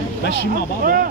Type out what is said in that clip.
ماشيين مع بعض.